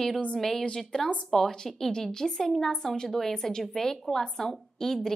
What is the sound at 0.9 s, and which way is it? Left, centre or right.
A woman's voice, centre.